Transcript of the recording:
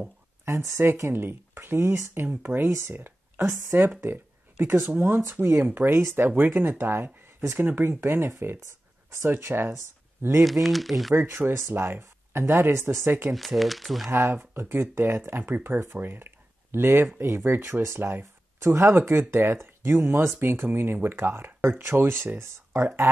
And secondly, please embrace it. Accept it. Because once we embrace that we're going to die, it's going to bring benefits, such as living a virtuous life. And that is the second tip to have a good death and prepare for it. Live a virtuous life. To have a good death, you must be in communion with God. Our choices, our